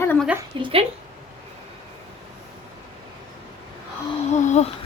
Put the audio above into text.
ಅಲ್ಲ ಮಗ, ಇಲ್ಲಿ ಕಣಿ.